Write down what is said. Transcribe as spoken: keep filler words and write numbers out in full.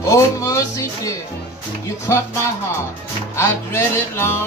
Oh, mercy dear, you cut my heart. I dread it long.